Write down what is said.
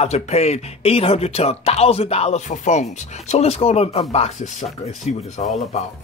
And paying $800 to $1,000 for phones. So let's go and unbox this sucker and see what it's all about.